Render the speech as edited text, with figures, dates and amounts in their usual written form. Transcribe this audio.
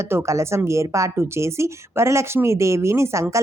కలసం ఏర్పాటు చేసి వరలక్ష్మీదేవిని.